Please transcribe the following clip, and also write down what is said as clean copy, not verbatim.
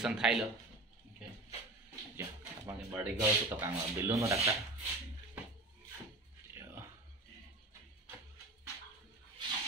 San thai lo. Okay. Ya, abang ke birthday girl ko tokang lo, balloon lo dak ta. Yo.